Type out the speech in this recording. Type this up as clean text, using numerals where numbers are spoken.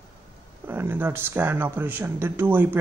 And in that scan operation, the two IP